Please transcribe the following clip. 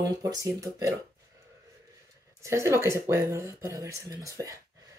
1%, pero se hace lo que se puede, ¿verdad? Para verse menos fea.